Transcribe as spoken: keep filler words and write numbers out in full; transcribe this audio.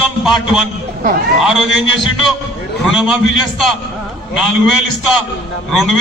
Part one. ఆ రోజు ఏం చేసిండు? రుణమాఫీ చేస్తా, నాలుగు వేలు ఇస్తా, రెండు.